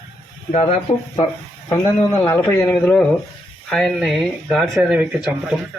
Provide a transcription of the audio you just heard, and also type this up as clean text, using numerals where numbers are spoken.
దాదాపు 1948లో ఆయన్ని గాడ్సే అనే వ్యక్తి చంపటం.